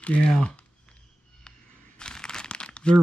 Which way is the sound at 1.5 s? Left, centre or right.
Left.